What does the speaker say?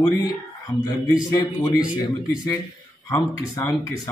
पूरी हमदर्दी से, पूरी सहमति से हम किसान के साथ।